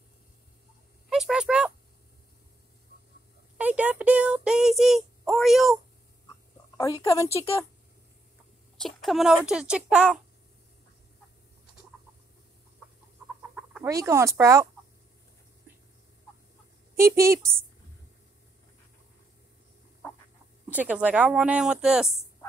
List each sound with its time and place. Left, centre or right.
1.1 s a sound: centre
3.5 s child singing: centre
6.8 s a woman's voice: centre
8.7 s a child's voice: centre
13.6 s speech: centre
16.9 s a woman's voice: centre
20.7 s speech: centre